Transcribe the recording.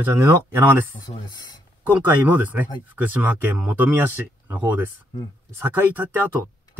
チャンネルの柳間です。そうです。今回もですね、はい、福島県本宮市の方です。うん。境立跡って